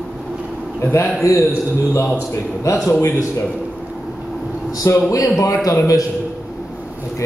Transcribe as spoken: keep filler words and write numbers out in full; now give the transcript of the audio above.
And that is the new loudspeaker. That's what we discovered. So we embarked on a mission. Okay.